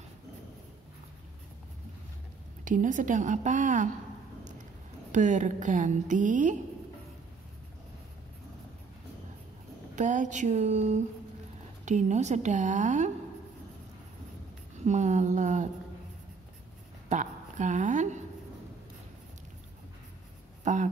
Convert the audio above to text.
Dino sedang apa? Berganti baju. Dino sedang meletakkan.